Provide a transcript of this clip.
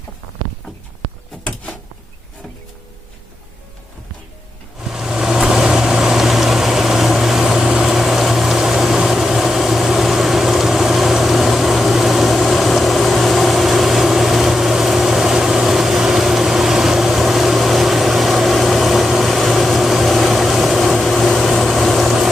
(no speech)